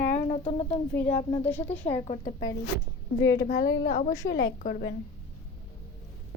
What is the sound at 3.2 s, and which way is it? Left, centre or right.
Speech, left.